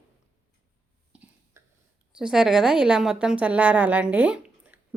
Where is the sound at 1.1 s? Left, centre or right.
Centre.